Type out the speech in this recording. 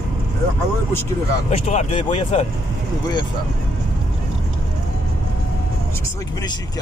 Qa wa lmuckil i ɣarneɣ. Wac tuɣa Ɛebdu di Buyafar? Di Buyafar. Cek sɣik Bni Cikar.